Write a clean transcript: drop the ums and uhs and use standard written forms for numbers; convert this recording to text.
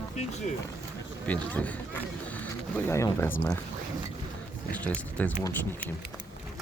5 dych. 5 dych. Bo ja ją wezmę. Jeszcze jest tutaj z łącznikiem.